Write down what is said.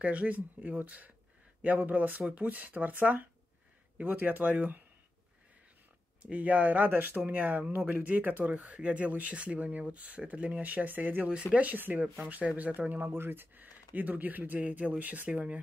Жизнь. И вот я выбрала свой путь творца, и вот я творю. И я рада, что у меня много людей, которых я делаю счастливыми. Вот это для меня счастье. Я делаю себя счастливой, потому что я без этого не могу жить. И других людей делаю счастливыми.